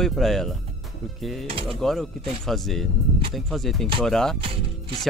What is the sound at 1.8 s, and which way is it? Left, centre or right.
Speech, centre.